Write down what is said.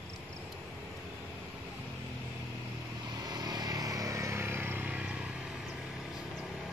(no speech)